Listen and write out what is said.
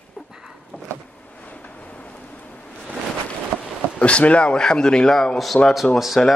Bismillah, walhamdulillah, wassalatu wassalam.